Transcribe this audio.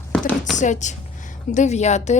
39.